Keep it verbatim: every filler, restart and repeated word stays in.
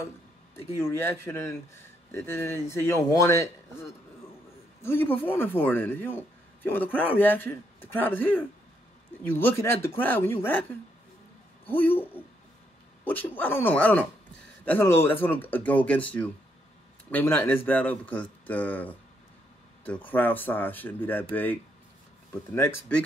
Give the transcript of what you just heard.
They give you a reaction and they, they, they, you say you don't want it. Who you performing for then? If you don't, if you don't want the crowd reaction, the crowd is here. You looking at the crowd when you rapping. Who you? What you? I don't know. I don't know. That's gonna go. That's gonna go against you. Maybe not in this battle because the the crowd size shouldn't be that big. But the next big